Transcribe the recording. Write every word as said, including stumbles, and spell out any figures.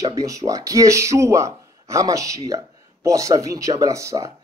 Abençoar. Que Yeshua Hamashia possa vir te abraçar.